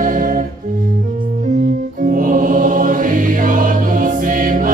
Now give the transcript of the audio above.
Koji oduzima